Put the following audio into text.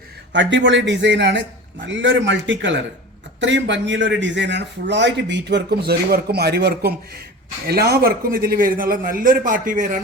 അടിപൊളി ഡിസൈനാണ്. നല്ലൊരു മൾട്ടി കളർ, അത്രയും ഭംഗിയുള്ള ഒരു ഡിസൈനാണ്. ഫുള്ളായിട്ട് ബീറ്റ് വർക്കും സെറി വർക്കും അരി വർക്കും എല്ലാ വർക്കും ഇതിൽ വരുന്നുള്ള നല്ലൊരു പാർട്ടി വെയറാണ്.